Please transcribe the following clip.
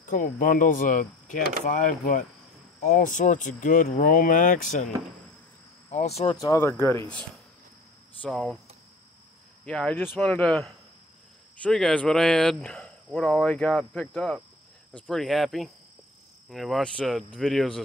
Couple bundles of Cat 5, but all sorts of good Romex and all sorts of other goodies. So, yeah, I just wanted to show you guys what I had, what all I got picked up. I was pretty happy. I watched the videos of